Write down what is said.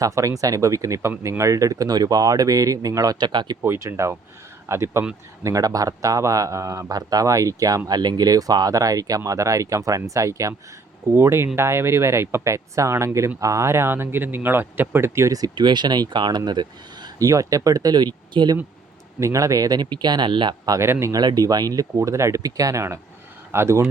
Sufferings അനുഭവിക്കുന്നു. ഇപ്പം നിങ്ങളുടെ അടുക്കുന്ന ഒരുപാട് പേര് നിങ്ങളെ ഒറ്റക്കാക്കി പോയിട്ടുണ്ടാവും. അതിപ്പം നിങ്ങളുടെ ഭർത്താവായിരിക്കാം, അല്ലെങ്കിൽ ഫാദറായിരിക്കാം, മദറായിരിക്കാം, ഫ്രണ്ട്സ് ആയിരിക്കാം, കൂടെ ഉണ്ടായവർ വരെ, ഇപ്പം പെറ്റ്സ് ആണെങ്കിലും ആരാണെങ്കിലും നിങ്ങളെ ഒറ്റപ്പെടുത്തിയ ഒരു സിറ്റുവേഷനായി കാണുന്നത്. ഈ ഒറ്റപ്പെടുത്തൽ ഒരിക്കലും നിങ്ങളെ വേദനിപ്പിക്കാനല്ല, പകരം നിങ്ങളെ ഡിവൈനിൽ കൂടുതൽ അടുപ്പിക്കാനാണ്. അതുകൊണ്ട്.